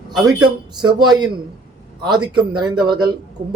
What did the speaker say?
அவிட்டம் செவ்வாயின் ஆதிக்கம் நிறைந்தவர்கள்.